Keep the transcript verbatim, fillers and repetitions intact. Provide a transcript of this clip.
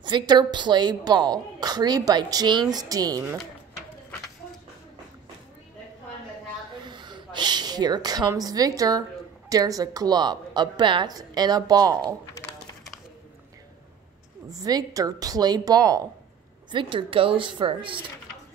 Victor Play Ball, created by James Deem. Here comes Victor. There's a glove, a bat, and a ball. Victor play ball. Victor goes first.